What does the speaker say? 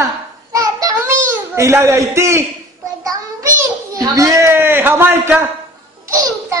Santo Domingo. ¿Y la de Haití? Puerto Rico. Bien, Jamaica. Quinto.